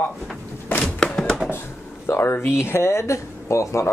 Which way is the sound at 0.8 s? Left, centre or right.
Centre.